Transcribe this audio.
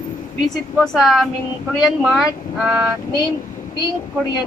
Visit po sa aming Korean Mart, named Pink Korean.